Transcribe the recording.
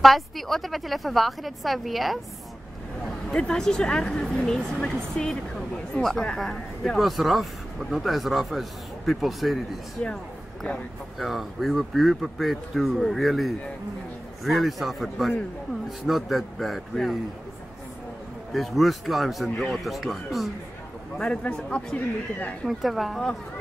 Was die otter wat julle verwag het dit sou wees? Dit was nie so erg as wat die mense vir my gesê dit gaan wees nie. So, O, okay. It was rough, but not as rough as people said it is. Yeah, we were prepared to really, really suffer, but it's not that bad. There's worse climbs than the Otters climbs. Maar dit was absoluut die moeite werd. Moeite werd. Ag.